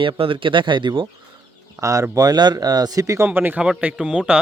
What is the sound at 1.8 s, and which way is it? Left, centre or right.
Speech, right.